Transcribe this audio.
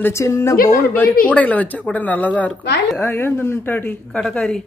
இந்த சின்ன பவுல் மாதிரி கூடையில வச்சா கூட நல்லா தான் இருக்கும். எழுந்து நின்ட்டாடி கடைக்காரி.